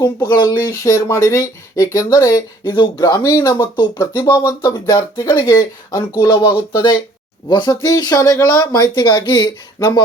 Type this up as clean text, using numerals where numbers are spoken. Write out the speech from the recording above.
ಗುಂಪುಗಳಲ್ಲಿ ಶೇರ್ ಮಾಡಿರಿ, ಏಕೆಂದರೆ ಇದು ಗ್ರಾಮೀಣ ಮತ್ತು ಪ್ರತಿಭಾವಂತ ವಿದ್ಯಾರ್ಥಿಗಳಿಗೆ ಅನುಕೂಲವಾಗುತ್ತದೆ. ವಸತಿ ಶಾಲೆಗಳ ಮಾಹಿತಿಗಾಗಿ ನಮ್ಮ.